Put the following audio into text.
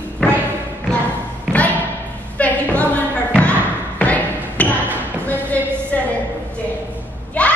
Right, left, right. Becky blowing her back, right, left, lift it, set it, dance. Yeah!